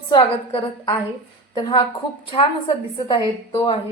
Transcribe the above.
स्वागत करत आहे. तर हा खूप छान असा दिसत आहे, तो आहे.